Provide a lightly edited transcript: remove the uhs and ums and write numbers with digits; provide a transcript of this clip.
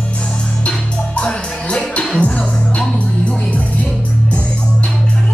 Call a lick, run up on me, you get hit.